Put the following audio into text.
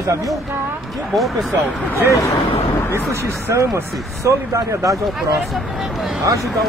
Já viu? Que bom, pessoal. Gente, isso se chama-se solidariedade ao próximo. Ajudar.